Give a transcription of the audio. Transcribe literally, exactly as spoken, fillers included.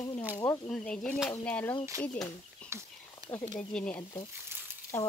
Ni work ni Jenny og ni Along P J. Kasi da Jenny adto.